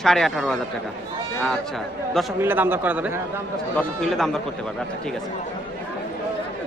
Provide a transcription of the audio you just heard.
18,500 টাকা। আচ্ছা, দর্শক নিলে দাম দর করা যাবে? দর্শক নিলে দাম দর করতে পারবে। আচ্ছা, ঠিক আছে।